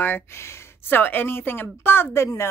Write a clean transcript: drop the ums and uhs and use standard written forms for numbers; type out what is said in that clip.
So anything above the